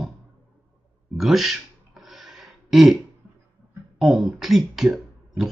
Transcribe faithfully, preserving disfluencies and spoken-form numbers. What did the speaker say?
gauche et on clique.